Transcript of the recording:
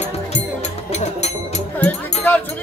এই ভিক্ষার ঝুলি।